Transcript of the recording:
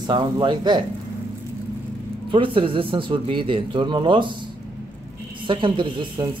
Sound like that. First resistance will be the internal loss. Second resistance.